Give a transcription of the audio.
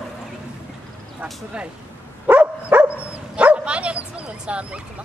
Hast du recht. Ja, ich habe meinen ja gezwungen, den Slalom durchzumachen.